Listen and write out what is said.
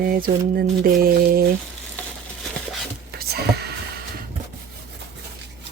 해줬는데 보자.